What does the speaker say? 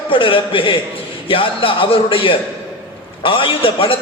ரப்பே. யா அல்லாஹ், அவருடைய ஆயுத பலத்தை.